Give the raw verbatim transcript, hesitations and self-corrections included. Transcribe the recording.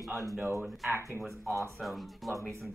Unknown. Acting was awesome. Love me some